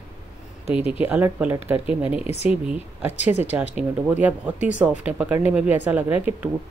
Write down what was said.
तो ये देखिए अलट पलट करके मैंने इसे भी अच्छे से चाशनी में डुबो दिया। बहुत ही सॉफ्ट है, पकड़ने में भी ऐसा लग रहा है कि टूट